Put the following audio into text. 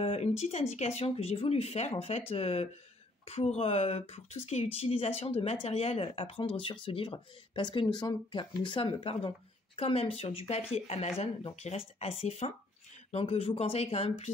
Une petite indication que j'ai voulu faire en fait pour tout ce qui est utilisation de matériel à prendre sur ce livre, parce que nous sommes quand même sur du papier Amazon, donc il reste assez fin. Donc je vous conseille quand même plus.